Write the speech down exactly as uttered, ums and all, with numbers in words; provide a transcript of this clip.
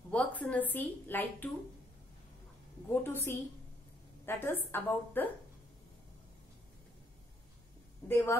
Works in a sea, like to go to sea. That is about the, they work.